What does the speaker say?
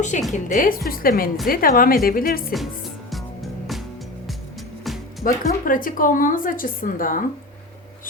Bu şekilde süslemenizi devam edebilirsiniz. Bakın, pratik olmanız açısından.